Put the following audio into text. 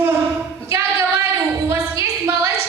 Я говорю, у вас есть молочко?